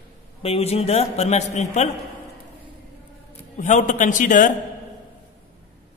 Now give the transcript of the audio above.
By using the Fermat's principle, we have to consider.